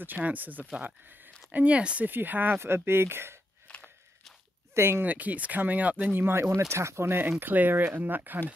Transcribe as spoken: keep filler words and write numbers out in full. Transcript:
The chances of that. And yes, if you have a big thing that keeps coming up, then you might want to tap on it and clear it and that kind of